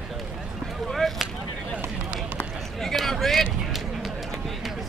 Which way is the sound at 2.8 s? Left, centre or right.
Centre.